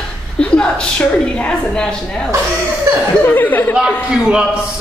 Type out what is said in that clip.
I'm not sure he has a nationality. We're gonna lock you up.